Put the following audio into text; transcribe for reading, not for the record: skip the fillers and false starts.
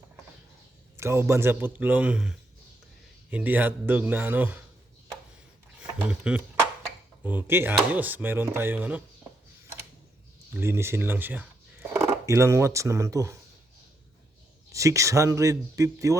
Kauban sa putlong. Hindi hotdog na ano. Okay, ayos. Mayroon tayong ano. Linisin lang siya. Ilang watts naman to? 650.